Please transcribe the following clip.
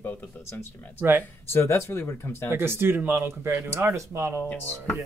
both of those instruments. Right. So that's really what it comes down to. Like a student model compared to an artist model. Yes. Or, yeah.